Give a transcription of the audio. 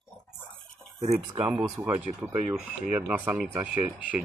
Rybska, bo słuchajcie, tutaj już jedna samica siedzi.